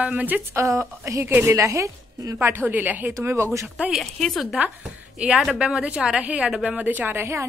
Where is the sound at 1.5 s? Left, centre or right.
Right.